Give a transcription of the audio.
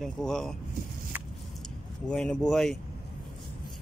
Yung kuha oh. Buhay na buhay.